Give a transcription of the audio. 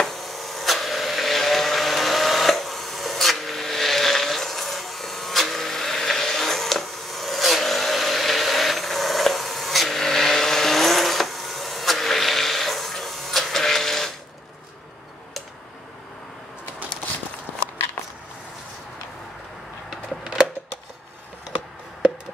(no speech)